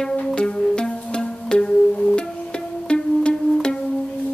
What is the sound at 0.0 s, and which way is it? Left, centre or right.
Music, centre.